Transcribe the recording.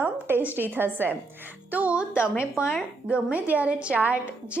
Tasty થશે. તો તમે પણ ગમે ત્યારે ચાટ જે